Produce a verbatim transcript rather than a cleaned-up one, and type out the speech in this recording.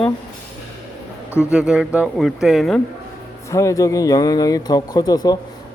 그 결과 올 때에는 사회적인 영향력이 더 커져서.